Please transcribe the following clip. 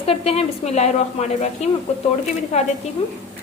करते हैं बिस्मिल्लाहिर्रहमानिर्रहीम। आपको तोड़ के भी दिखा देती हूँ।